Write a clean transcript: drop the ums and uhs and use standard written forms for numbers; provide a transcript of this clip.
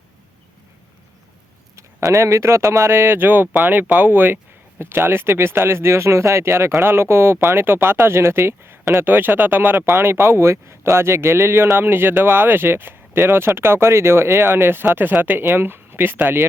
અને મિત્રો, તમારે જો પાણી પાવું હોય, 40થી 45 દિવસનું થાય ત્યારે ઘણા લોકો પાણી તો પાતા જ નથી, અને તોય છતાં તમારે પાણી પાવું હોય તો આ જે ગેલેલિયો નામની જે દવા આવે છે તેનો છંટકાવ કરી દેવો એ, અને સાથે સાથે M45.